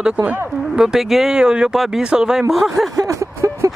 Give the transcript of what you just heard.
Documento. Eu peguei, olhou pra Bia e falou, vai embora.